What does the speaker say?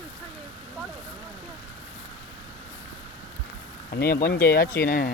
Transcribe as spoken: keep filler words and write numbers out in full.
Anh ấy bốn giây á chị này.